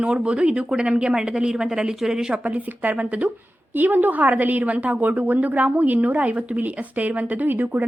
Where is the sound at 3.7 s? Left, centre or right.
Right.